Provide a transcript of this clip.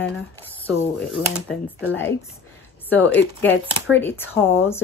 So it lengthens the legs. So it gets pretty tall. So